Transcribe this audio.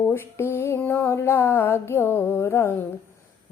પુષ્ટિનો લાગ્યો રંગ.